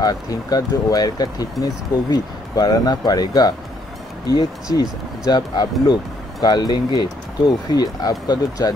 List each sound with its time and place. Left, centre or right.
0.0 s speech: left